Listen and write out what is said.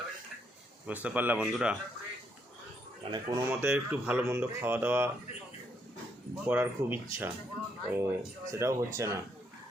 বুঝতে পারলা বন্ধুরা? মানে কোনো মতে একটু ভালো মন্দ খাওয়া দাওয়া করার খুব ইচ্ছা, তো সেটাও হচ্ছে না।